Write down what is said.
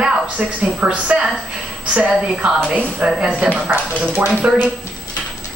Out 60% said the economy, as Democrats, was important. 30.